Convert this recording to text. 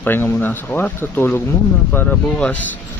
Pahinga muna sa kwarto, tulog muna para bukas.